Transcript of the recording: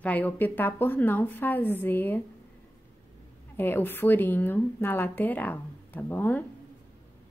Vai optar por não fazer o furinho na lateral, tá bom?